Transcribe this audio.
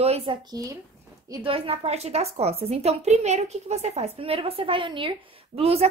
Dois aqui e dois na parte das costas. Então, primeiro, o que que você faz? Primeiro, você vai unir blusa